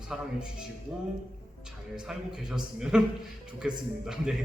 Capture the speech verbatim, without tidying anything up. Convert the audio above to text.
사랑해 주시고 잘 살고 계셨으면 좋겠습니다. 네.